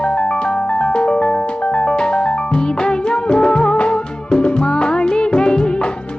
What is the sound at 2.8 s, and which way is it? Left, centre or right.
Music of bollywood, left.